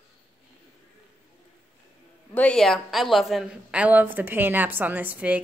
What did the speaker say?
But yeah, I love him. I love the paint apps on this fig.